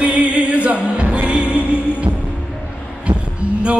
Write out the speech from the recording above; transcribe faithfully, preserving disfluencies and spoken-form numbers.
Is I'm weak. No.